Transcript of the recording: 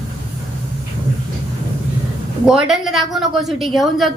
गोल्डनला दाखवू नको सुटी, घेऊन जा.